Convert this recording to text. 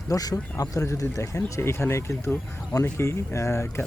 দর্শক, আপনারা যদি দেখেন যে এখানে কিন্তু অনেকেই।